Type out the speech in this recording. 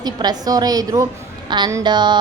Press ಅವರೇ ಇದ್ದರು. And.